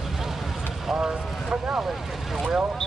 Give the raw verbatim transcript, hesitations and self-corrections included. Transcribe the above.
Our finale, if you will.